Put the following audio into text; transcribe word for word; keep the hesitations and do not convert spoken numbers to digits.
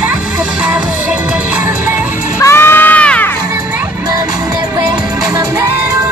같다고 생각하는데 내 맘인데 왜 내 맘대로.